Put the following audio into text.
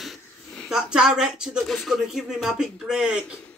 That director that was going to give me my big break.